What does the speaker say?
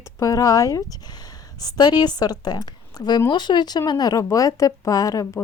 Підпирають старі сорти, вимушуючи мене робити перебудову.